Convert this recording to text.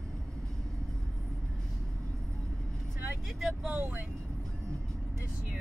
So I did the bowling this year.